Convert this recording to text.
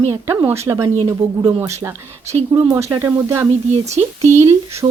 আমি একটা মশলা বানিয়ে নেবো, গুঁড়ো মশলা। সেই গুঁড়ো মশলাটার মধ্যে আমি দিয়েছি তিল,